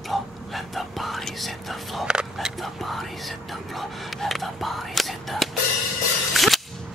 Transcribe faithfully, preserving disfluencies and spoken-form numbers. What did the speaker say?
Floor. Let the bodies hit the floor. Let the bodies hit the floor. Let the bodies hit the.